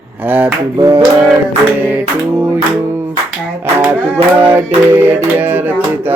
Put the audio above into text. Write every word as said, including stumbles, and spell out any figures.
Happy birthday to you, happy birthday dear Rachita.